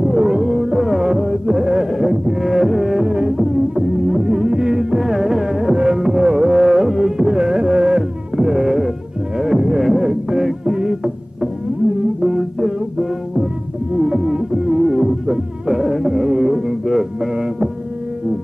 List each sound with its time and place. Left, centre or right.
0.0 s music: centre
12.2 s music: centre
13.9 s music: centre